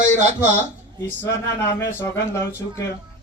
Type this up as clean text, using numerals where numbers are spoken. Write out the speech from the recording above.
રાઠવા ઈશ્વરના નામે સોગંદ લઉં છું કે.